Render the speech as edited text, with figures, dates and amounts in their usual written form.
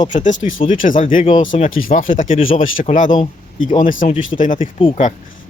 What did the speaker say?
Przetestuj słodycze z Aldiego, są jakieś wafle takie ryżowe z czekoladą i one są gdzieś tutaj na tych półkach.